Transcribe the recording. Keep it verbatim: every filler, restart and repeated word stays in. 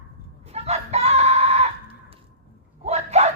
뜨겁다! 구청.